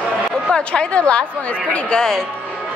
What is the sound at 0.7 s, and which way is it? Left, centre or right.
A woman's voice, centre.